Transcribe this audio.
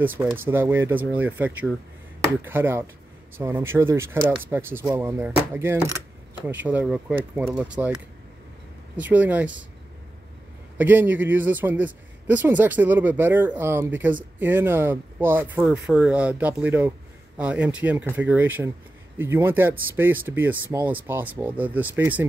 This way, so that way it doesn't really affect your cutout. So, and I'm sure there's cutout specs as well on there. Again, just want to show that real quick, what it looks like. It's really nice. Again, you could use this one. This one's actually a little bit better because in for D'Appolito MTM configuration, you want that space to be as small as possible. The spacing